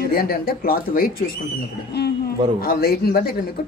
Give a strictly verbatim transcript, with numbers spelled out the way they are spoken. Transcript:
ఇదేంటంటే cloth wait చూసుకుంటుంది ఇప్పుడు. బరువు. ఆ వెయిట్ని బట్టి ఇక్కడ మీకు.